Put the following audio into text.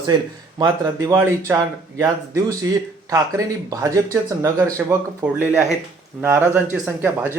असेल. मात्र दिवाळीच्या याच दिवशी ठाकरेंनी भाजपचेच नगरसेवक फोडलेले आहेत. नाराजांची संख्या भाजप.